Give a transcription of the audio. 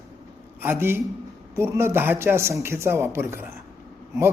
आधी पूर्ण 10च्या संख्येचा वापर करा, मग.